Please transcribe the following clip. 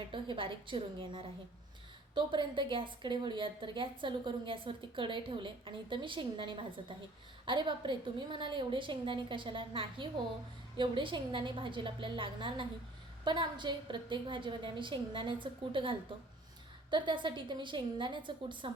हे बारीक चिरून घेणार आहे. तोपर्यंत गॅसकडे वळूयात. तर गॅस चालू करून गॅसवरती कढई ठेवले आणि इथं मी शेंगदाणे भाजत आहे. अरे बापरे, तुम्ही म्हणाले एवढे शेंगदाणे कशाला? नाही हो, एवढे शेंगदाणे भाजीला आपल्याला लागणार नाही, पण आमचे प्रत्येक भाजीमध्ये आम्ही शेंगदाण्याचं कूट घालतो. तर त्यासाठी इथे मी शेंगदाण्याचं कूट.